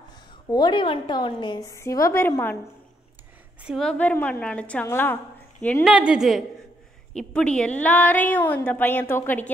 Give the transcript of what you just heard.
ஓடி வந்துட்ட உடனே சிவபெருமான் நினச்சாங்களாம், என்னது இது, இப்படி எல்லாரையும் இந்த பையன் தோக்கடிக்க.